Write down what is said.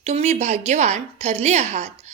तुम्ही भाग्यवान ठरले आहात.